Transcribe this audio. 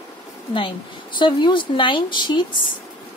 9. So I've used 9 sheets.